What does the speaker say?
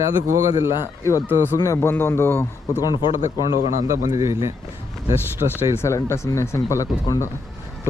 ಯಾವುದಕ್ಕೂ ಹೋಗೋದಿಲ್ಲ ಇವತ್ತು, ಸುಮ್ಮನೆ ಬಂದು ಒಂದು ಕುತ್ಕೊಂಡು ಫೋಟೋ ತೆಕ್ಕೊಂಡು ಹೋಗೋಣ ಅಂತ ಬಂದಿದ್ದೀವಿ ಇಲ್ಲಿ. ಜಸ್ಟ್ ಅಷ್ಟೇ, ಇಲ್ಲಿ ಸೈಲೆಂಟಾಗಿ ಸುಮ್ಮನೆ ಸಿಂಪಲಾಗಿ ಕುತ್ಕೊಂಡು.